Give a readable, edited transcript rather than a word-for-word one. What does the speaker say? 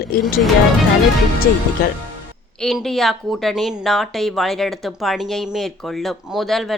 இன்றைய தலைப்புச் செய்திகள். இந்தியா கூட்டணி நாட்டை வழிநடத்தும் பணியை மேற்கொள்ளும் முதல்வர்.